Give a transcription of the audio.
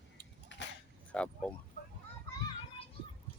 ครับผม